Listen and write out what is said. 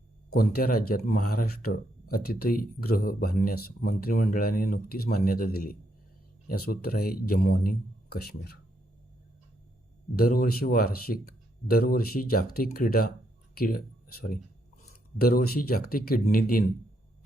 कोणत्या राज्यात महाराष्ट्र अतिथीगृह बांधण्यास मंत्रिमंडळाने नुकतीच मान्यता दिली? याचं उत्तर आहे जम्मू आणि काश्मीर. दरवर्षी जागतिक क्रीडा की सॉरी दरवर्षी जागतिक किडनी दिन.